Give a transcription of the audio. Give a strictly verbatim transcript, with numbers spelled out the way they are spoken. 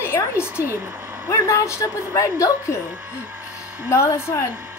Aries team. We're matched up with Red Goku. No, that's not.